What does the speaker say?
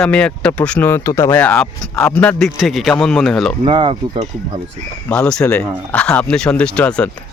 আমি একটা প্রশ্ন, তোতা ভাই, আপনার দিক থেকে কেমন মনে হলো? না, তুতা খুব ভালো ছিল। ভালো ছেলে। হ্যাঁ। আপনি সন্তুষ্ট আছেন?